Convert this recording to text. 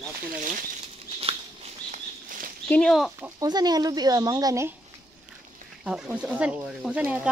Kini oh, unsa ni nga lubi oh, mangga ni? Ah, unsa ni nga?